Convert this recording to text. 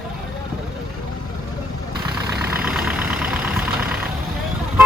(no speech)